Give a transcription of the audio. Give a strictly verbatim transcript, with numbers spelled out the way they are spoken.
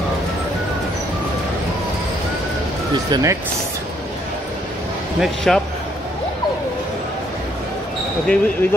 This is the next next shop. Okay, we, we go.